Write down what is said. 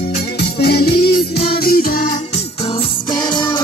Feliz Navidad, Prospero.